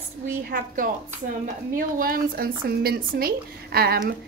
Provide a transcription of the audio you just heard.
We have got some mealworms and some mincemeat.